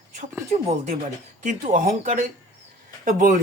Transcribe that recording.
সব কিছু বলতে পারি, কিন্তু অহংকারে বলি।